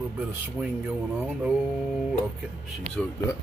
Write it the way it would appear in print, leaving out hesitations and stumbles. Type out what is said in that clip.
Little bit of swing going on. Oh, okay. She's hooked up.